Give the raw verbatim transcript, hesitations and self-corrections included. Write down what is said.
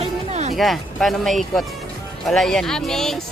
Sige, paano maikot? Wala yan. Aming.